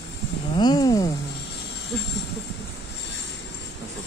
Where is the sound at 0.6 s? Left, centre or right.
Centre.